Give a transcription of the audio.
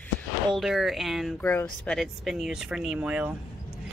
Older and gross, but it's been used for neem oil.